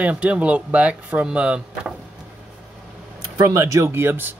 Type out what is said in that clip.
Stamped envelope back from Joe Gibbs.